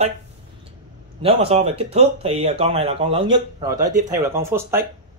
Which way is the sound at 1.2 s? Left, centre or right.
Right.